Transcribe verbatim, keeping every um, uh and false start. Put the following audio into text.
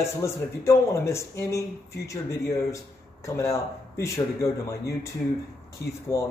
So listen, if you don't want to miss any future videos coming out, be sure to go to my YouTube, Keith Walton.